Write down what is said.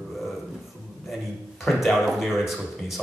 any printout of lyrics with me, so.